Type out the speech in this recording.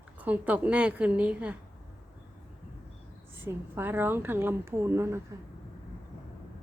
คงตกแน่คืนนี้ค่ะ เสียงฟ้าร้องทางลำพูนนู่นนะคะ